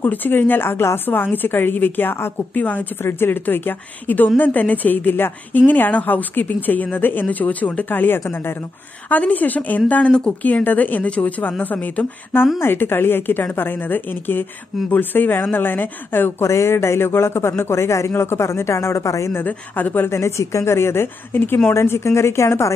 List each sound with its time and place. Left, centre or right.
0.0 s a woman's voice: left
0.7 s a woman's voice: left
2.5 s a woman's voice: left
3.0 s a woman's voice: left
12.5 s a woman's voice: left
16.4 s speech: left
19.3 s a woman's voice: left
20.1 s speech: left
21.7 s speech: left